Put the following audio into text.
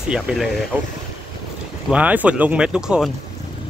เสียไปแล้ว ว้ายฝนลงเม็ดทุกคน